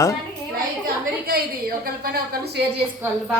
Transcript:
Like America ఇది, ఒకరి పని ఒకరు షేర్ చేసుకోవాలి.